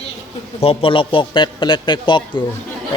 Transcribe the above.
พอปลอกปอกแป๊กแปลกแป๊กปอกอยู่